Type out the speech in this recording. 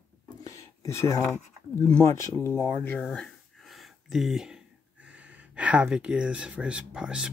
You can see how much larger the Havoc is for his